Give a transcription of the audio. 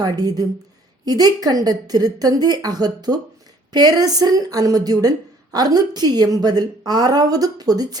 ஆடியது. இதை கண்ட திருத்தந்தை அகத்தோ பேரரசரின் அனுமதியுடன் 680 ஆறாவது பொது.